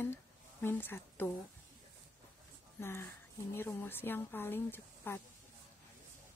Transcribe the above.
Min 1. Nah, ini rumus yang paling cepat.